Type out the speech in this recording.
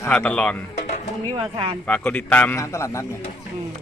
พาตลอน พรุ่งนี้วันอังคาร ฝากกดติดตาม ตลาดนัดไง อืม